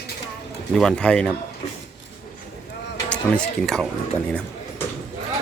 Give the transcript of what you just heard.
อยู่บ้านไผ่นะครับ กำลังสิกินข้าวนะตอนนี้นะ